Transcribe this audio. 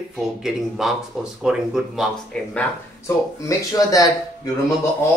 For getting marks or scoring good marks in math. So make sure that you remember all.